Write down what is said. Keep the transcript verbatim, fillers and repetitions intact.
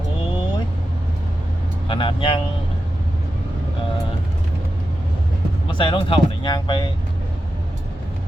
โอ้ย ขนาดย่าง เอ่อ บ่ใส่รองเท้านี่ย่างไป